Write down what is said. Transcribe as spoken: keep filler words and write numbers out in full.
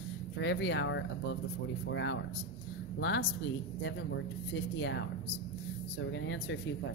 For every hour above the forty-four hours. Last week, Devin worked fifty hours. So we're gonna answer a few questions.